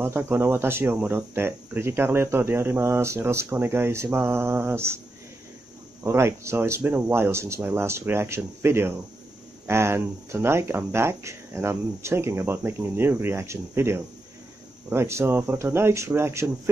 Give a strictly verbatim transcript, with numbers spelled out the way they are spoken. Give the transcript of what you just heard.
またこの私を戻って、リキカルレットであります。よろしくお願いします。Alright, so it's been a while since my last reaction video. And tonight I'm back and I'm thinking about making a new reaction video. Alright, so for tonight's reaction